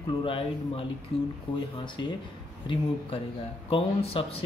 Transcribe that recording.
Chloride molecule को यहाँ से रिमूव करेगा। कौन सबसे